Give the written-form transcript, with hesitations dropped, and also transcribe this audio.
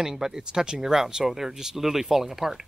But it's touching the ground, so they're just literally falling apart.